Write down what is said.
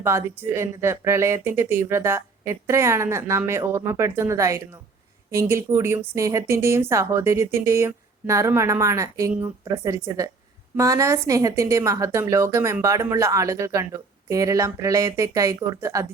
ബാധിച്ചു എന്നത് പ്രളയത്തിന്റെ തീവ്രത എത്രയാണെന്ന് നമ്മെ ഓർമ്മപ്പെടുത്തുന്നതായിരുന്നു. എങ്കിൽ കൂടിയും സ്നേഹത്തിന്റെയും സാഹോദര്യത്തിന്റെയും നറുമണമാണ് എങ്ങും പ്രസരിച്ചത്. മാനവ സ്നേഹത്തിന്റെ മഹത്വം ലോകമെമ്പാടുമുള്ള ആളുകൾ കണ്ടു. കേരളം പ്രളയത്തെ കൈകോർത്ത്.